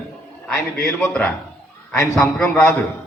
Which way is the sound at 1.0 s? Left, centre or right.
Centre.